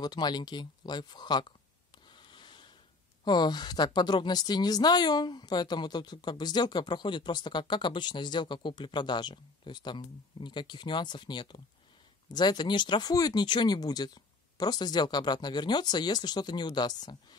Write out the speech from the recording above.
Вот маленький лайфхак. Так, подробностей не знаю, поэтому тут как бы сделка проходит просто как обычная сделка купли-продажи. То есть там никаких нюансов нету. За это не штрафуют, ничего не будет. Просто сделка обратно вернется, если что-то не удастся.